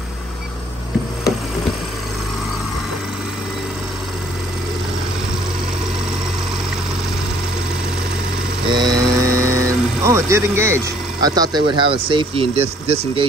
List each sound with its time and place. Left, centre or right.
8.6 s mantra: centre
10.0 s speech: centre